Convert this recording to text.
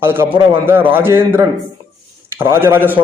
அதுக்கப்புறம் வந்த ராஜராஜ.